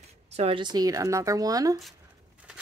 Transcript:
So I just need another one.